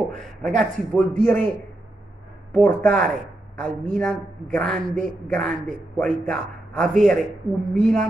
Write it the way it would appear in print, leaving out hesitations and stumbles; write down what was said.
Ragazzi, vuol dire portare al Milan grande, grande qualità, avere un Milan.